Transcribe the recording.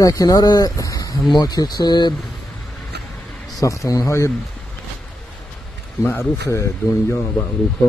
در کنار ماکت ساختمان های معروف دنیا و اروپا.